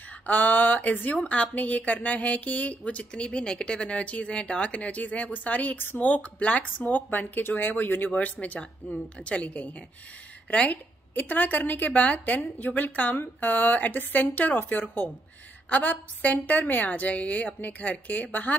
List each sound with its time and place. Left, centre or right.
0.3 s a woman's voice: left
8.5 s a woman's voice: left